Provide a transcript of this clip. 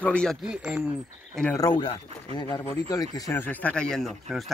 Otro vídeo aquí en el Roura, en el arbolito que se nos está cayendo.